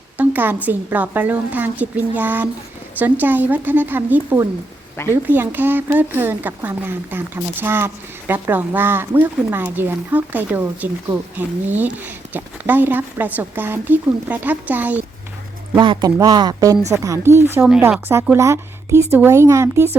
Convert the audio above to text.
ต้องการสิ่งปลอบประโลมทางจิตวิญญาณ สนใจวัฒนธรรมญี่ปุ่น หรือเพียงแค่เพลิดเพลินกับความงามตามธรรมชาติ รับรองว่าเมื่อคุณมาเยือนฮอกไกโดจินกุแห่งนี้ จะได้รับประสบการณ์ที่คุณประทับใจ ว่ากันว่าเป็นสถานที่ชมดอกซากุระที่สวยงามที่สุด